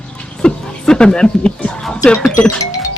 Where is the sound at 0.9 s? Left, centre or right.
Centre.